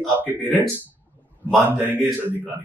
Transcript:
आपके पेरेंट्स मान जाएंगे सर्जरी कराने।